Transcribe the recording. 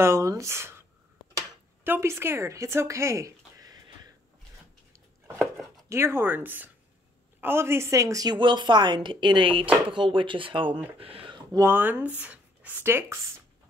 Bones. Don't be scared. It's okay. Deer horns. All of these things you will find in a typical witch's home. Wands, sticks.